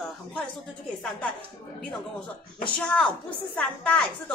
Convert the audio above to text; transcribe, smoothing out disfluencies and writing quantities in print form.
很快的速度就可以三代。李董跟我说，Michelle 不是三代，是。